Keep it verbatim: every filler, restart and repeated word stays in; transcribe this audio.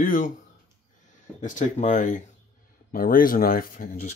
Do is take my, my razor knife and just